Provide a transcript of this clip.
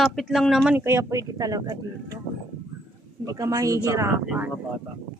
Lapit lang naman, kaya pwede talaga dito. Hindi ka mahihirapan. Mga bata.